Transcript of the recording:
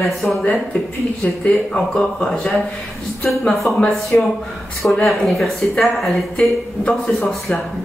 D'aide depuis que j'étais encore jeune. Toute ma formation scolaire universitaire, elle était dans ce sens-là.